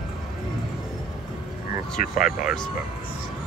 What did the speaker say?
Let's do $5 spins.